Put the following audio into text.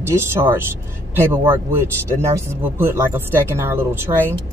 Discharge paperwork, which the nurses will put like a stack in our little tray.